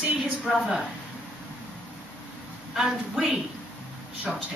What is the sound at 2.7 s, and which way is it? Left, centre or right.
Speech, centre.